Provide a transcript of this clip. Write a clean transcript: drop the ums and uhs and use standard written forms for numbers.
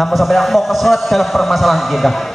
Namun sampai mau kesulit dalam permasalahan kita.